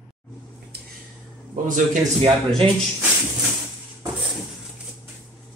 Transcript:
Vamos ver o que eles enviaram pra gente.